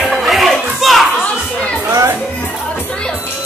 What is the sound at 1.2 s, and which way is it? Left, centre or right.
Children playing, centre.